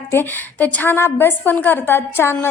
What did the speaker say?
ते छान अभ्यास पण करतात छान.